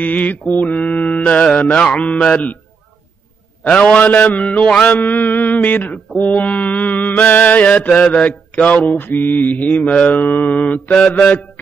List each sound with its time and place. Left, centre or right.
0.0 s mantra: left
3.6 s mantra: centre